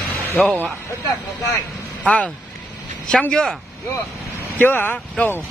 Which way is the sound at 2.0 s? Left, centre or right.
Left.